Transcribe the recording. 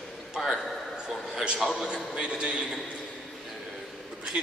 Een paar gewoon huishoudelijke mededelingen. We beginnen.